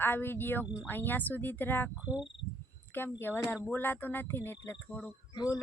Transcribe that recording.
આ વિડીયો હું અહીંયા સુધી જ રાખું, કેમ કે વધારે બોલાતું નથી ને એટલે થોડુંક બોલું.